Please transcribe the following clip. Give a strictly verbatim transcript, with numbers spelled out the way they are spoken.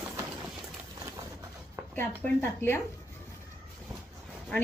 Cap पण टाकल्या. आणि.